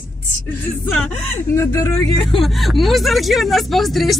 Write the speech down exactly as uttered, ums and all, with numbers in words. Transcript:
Чудеса на дороге. Мусорки у нас по встречной.